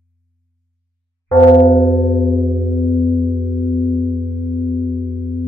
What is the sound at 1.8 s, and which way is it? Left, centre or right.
Music, left.